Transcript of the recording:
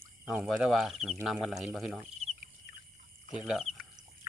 เอาไว้แต่ว่านำกันหลายเห็นบ่พี่น้อง เทกแล้ว